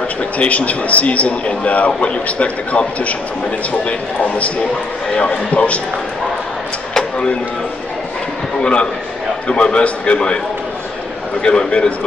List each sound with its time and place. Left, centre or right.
0.4 s a man's voice: left
8.5 s a man's voice: left
11.4 s a man's voice: left